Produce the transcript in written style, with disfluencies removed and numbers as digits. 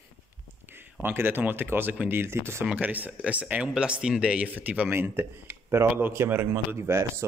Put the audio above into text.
Ho anche detto molte cose, quindi il titolo magari è un Blasting Day effettivamente, però lo chiamerò in modo diverso.